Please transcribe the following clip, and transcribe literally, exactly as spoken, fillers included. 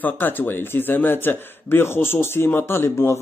الاتفاقات والالتزامات بخصوص مطالب.